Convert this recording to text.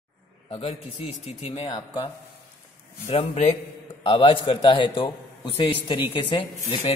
अगर किसी स्थिति में आपका ड्रम ब्रेक आवाज़ करता है तो उसे इस तरीके से रिपेयर।